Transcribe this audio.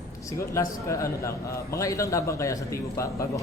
Siguro last ano lang, mga ilang laban kaya sa team mo pa bago?